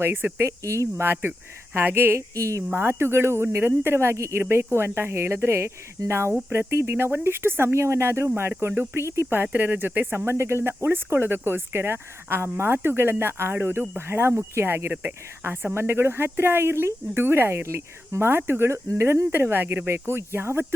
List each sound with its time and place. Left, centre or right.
0.0 s speech: right
0.3 s speech: right
1.0 s speech: right
2.1 s speech: right
2.6 s speech: right
8.7 s speech: right
9.0 s speech: right
9.3 s speech: right